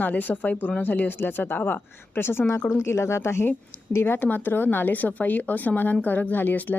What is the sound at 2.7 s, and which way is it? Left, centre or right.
A woman's voice, left.